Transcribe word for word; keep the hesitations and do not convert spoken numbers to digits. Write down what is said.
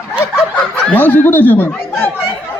मावशी कुठे शे मग?